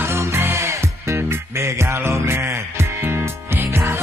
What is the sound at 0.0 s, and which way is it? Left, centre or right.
Music, right.